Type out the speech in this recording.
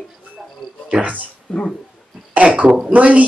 Grazie. Ecco, noi li